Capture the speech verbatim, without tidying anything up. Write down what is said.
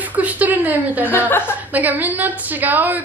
服してるねみたいな。なんかみんな違う。